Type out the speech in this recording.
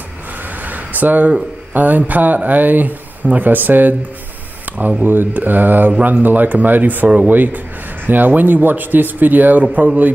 So in part A, like I said, I would run the locomotive for a week. Now when you watch this video, it'll probably